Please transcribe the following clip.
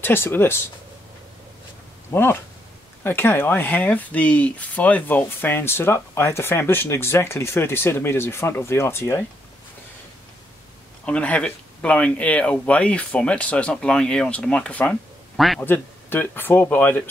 Test it with this. Why not? Okay, I have the 5-volt fan set up. I have the fan positioned exactly 30 centimeters in front of the RTA. I'm going to have it blowing air away from it, so it's not blowing air onto the microphone. I did do it before, but I had it